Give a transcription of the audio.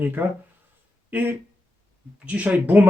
I dzisiaj boom.